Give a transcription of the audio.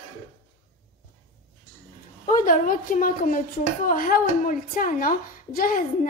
ودروك كما راكم تشوفوا هاو ال moule تاعنا جهزنا.